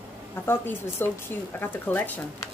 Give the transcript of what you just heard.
I thought these were so cute. I got the collection.